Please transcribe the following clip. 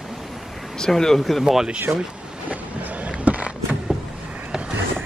Let's have a little look at the mileage, shall we?